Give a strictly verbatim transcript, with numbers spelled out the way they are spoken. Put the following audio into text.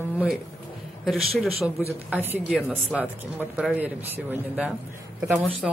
Мы решили, что он будет офигенно сладким. Вот проверим сегодня, да? Потому что